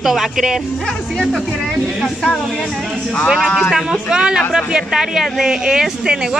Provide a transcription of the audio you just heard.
Va a creer. Siento quiere él, cansado viene. Bueno, aquí estamos con la propietaria de este negocio.